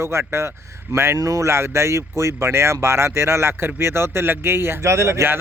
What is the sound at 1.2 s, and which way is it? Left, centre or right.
Speech, right.